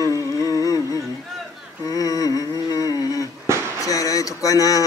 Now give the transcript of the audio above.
Cherai tokana.